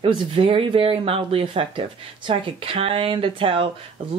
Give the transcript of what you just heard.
It was very, very mildly effective. So I could kind of tell a